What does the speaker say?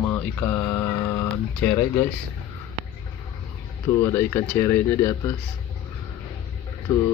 Ikan cere guys. Tuh ada ikan cerenya di atas. Tuh.